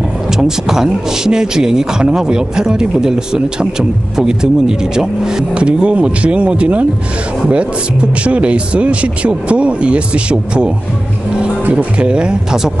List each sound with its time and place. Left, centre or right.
0.4 s speech: centre
11.7 s speech: centre